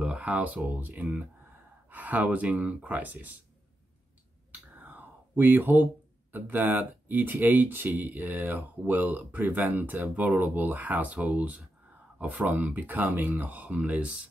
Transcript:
Households in housing crisis. We hope that ETH will prevent vulnerable households from becoming homeless.